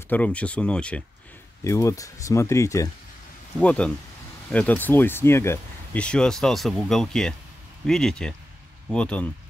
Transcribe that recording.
Втором часу ночи. И вот, смотрите, вот он, этот слой снега еще остался в уголке. Видите? Вот он.